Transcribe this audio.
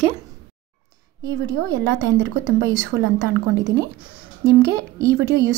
ಈ ವಿಡಿಯೋ ಎಲ್ಲ ತಾಯಂದಿರಿಗೂ ತುಂಬ ಯೂಸ್ಫುಲ್ ಅಂತ ಅಂದ್ಕೊಂಡಿದ್ದೀನಿ. ನಿಮಗೆ ಈ ವಿಡಿಯೋ ಯೂಸ್.